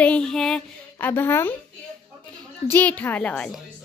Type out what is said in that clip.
रहे हैं अब हम जेठालाल।